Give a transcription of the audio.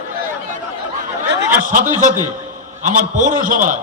আর সাথে সাথে আমার পৌরসভায়।